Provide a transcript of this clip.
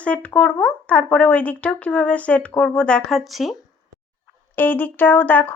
Set করব, তারপরে ওই দিকটাও কিভাবে সেট করব দেখাচ্ছি। এই দিকটাও দেখো।